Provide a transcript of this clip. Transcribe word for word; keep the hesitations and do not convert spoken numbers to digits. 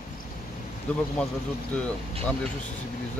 După cum ați văzut, am reușit să sensibilizăm.